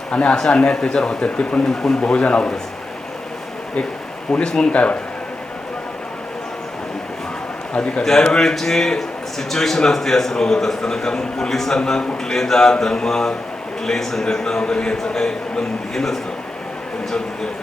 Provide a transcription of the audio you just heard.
आणि अशा अन्याय अत्याचार होतात ते पण नेमकून बहुजनावरच. एक पोलीस म्हणून काय वाटतं अधिकारी? त्यावेळेचे सिच्युएशन असते या सर्व होत असताना, कारण पोलिसांना कुठले जात, धर्म, कुठल्याही संघटना वगैरे याचं काही बंद हे नसतं त्यांच्यावर.